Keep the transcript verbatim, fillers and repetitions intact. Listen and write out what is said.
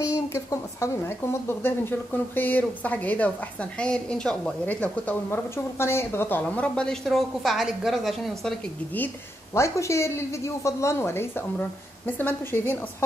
كيفكم أصحابي؟ معاكم مطبخ دهب، ان شاء الله تكونوا بخير وبصحه جيدة وفي أحسن حال ان شاء الله. يا ريت لو كنت أول مرة بتشوفوا القناة اضغطوا على مربع الاشتراك وفعلوا الجرس عشان يوصلك الجديد، like و share للفيديو فضلا وليس امرا. مثل ما أنتم شايفين أصحابي.